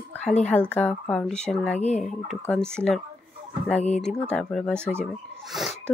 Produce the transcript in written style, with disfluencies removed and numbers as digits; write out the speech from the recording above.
খালি হালকা ফাউন্ডেশন লাগিয়ে একটু কনসিলার লাগিয়ে দিব, তারপরে বাস হয়ে যাবে। তো।